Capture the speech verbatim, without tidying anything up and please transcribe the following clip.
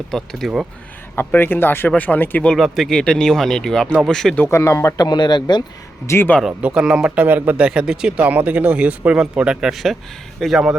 তথ্য দিব। আপনারা কিন্তু আশেপাশে অনেকেই বলবে আপনাকে এটা নিউ হানি ডিউ। আপনি অবশ্যই দোকান নাম্বারটা মনে রাখবেন, জি বারো। দোকান নাম্বারটা আমি একবার দেখা দিচ্ছি। তো আমাদের কিন্তু হিউজ পরিমাণ প্রোডাক্ট আসছে। এই যে আমাদের।